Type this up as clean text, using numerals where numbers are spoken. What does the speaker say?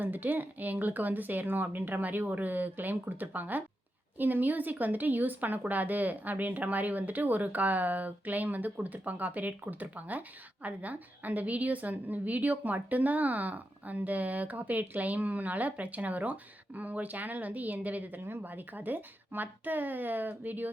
வந்துட்டு எங்களுக்கு வந்து சேரணும் அப்படின்ற மாதிரி ஒரு கிளைம் கொடுத்துருப்பாங்க. இந்த மியூசிக் வந்துட்டு யூஸ் பண்ணக்கூடாது அப்படின்ற மாதிரி வந்துட்டு ஒரு கிளைம் வந்து கொடுத்துருப்பாங்க, காப்பிரைட் கொடுத்துருப்பாங்க. அதுதான் அந்த வீடியோஸ் வந்து வீடியோக்கு மட்டும்தான் அந்த காப்பிரைட் கிளைம்னால் பிரச்சனை வரும். உங்கள் சேனல் வந்து எந்த விதத்துலையுமே பாதிக்காது. மற்ற வீடியோஸ்.